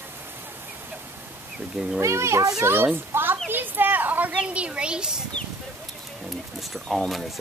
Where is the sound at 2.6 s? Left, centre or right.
Right.